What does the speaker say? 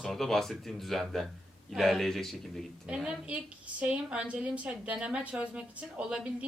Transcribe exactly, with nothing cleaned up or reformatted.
Sonra da bahsettiğin düzende ilerleyecek şekilde gittin yani. Benim ilk şeyim, önceliğim şey deneme çözmek için olabildiğince.